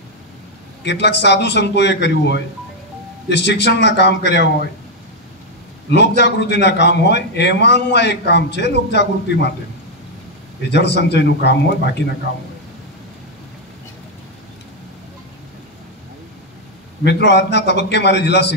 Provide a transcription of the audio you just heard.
કેટલાક સાધુ સંતોએ કર્યું હોય, જે શિક્ષણના કામ કર્યા હોય, લોકજાગૃતિના કામ હોય, એમાંનું આ એક કામ છે લોકજાગૃતિ માટે. એ જળ સંચયનું કામ હોય, બાકીના કામ હોય. મિત્રો, આજના તબક્કે મારે જિલ્લા